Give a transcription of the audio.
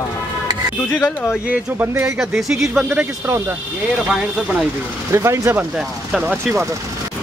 दूसरी गल, ये जो बंदे हैं क्या देसी घी बनते हैं, किस तरह होता है? ये रिफाइंड से बनाई थी। रिफाइंड से बनते हैं, चलो अच्छी बात है।